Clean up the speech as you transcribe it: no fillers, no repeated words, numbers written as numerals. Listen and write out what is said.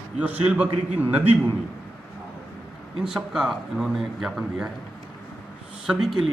यो seal बकरी की नदी भूमि, इन सब का इन्होंने ज्ञापन दिया है। सभी के लिए।